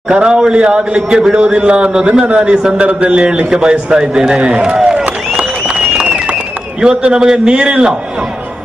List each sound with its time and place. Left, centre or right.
0.1 s a man's voice: centre
7.0 s a man's voice: right